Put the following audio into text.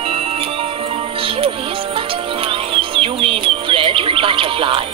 Curious butterflies. You mean bread and butterflies?